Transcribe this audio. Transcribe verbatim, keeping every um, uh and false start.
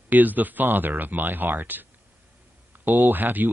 is the Father of my heart. Oh, have you